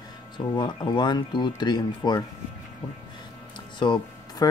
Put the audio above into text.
So 1, 2, 3, and 4. So